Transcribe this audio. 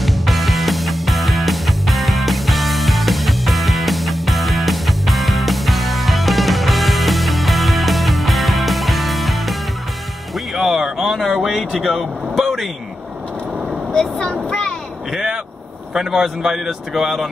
We are on our way to go boating. With some friends. Yep. A friend of ours invited us to go out on